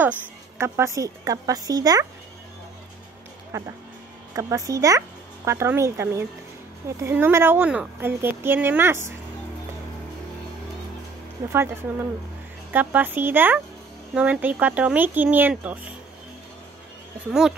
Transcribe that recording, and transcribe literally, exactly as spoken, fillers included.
dos, capaci- capacidad. Falta. Capacidad cuatro mil también. Este es el número uno, el que tiene más. Me falta ese número uno. Capacidad noventa y cuatro mil quinientos. Es mucho.